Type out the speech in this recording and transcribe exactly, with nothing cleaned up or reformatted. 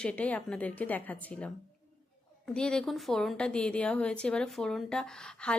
সেটাই আপনাদেরকে দেখাচ্ছিলাম। দিয়ে দেখুন ফোড়নটা দিয়ে দেওয়া হয়েছে। এবারে ফোড়নটা হালকা।